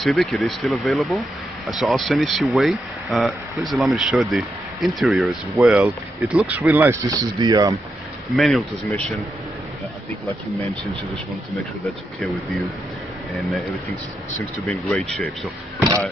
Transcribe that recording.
Civic. It is still available. So I'll send this your way. Please allow me to show the interior as well. It looks real nice. This is the manual transmission. I think, like you mentioned, so just wanted to make sure that's okay with you. And everything seems to be in great shape. So.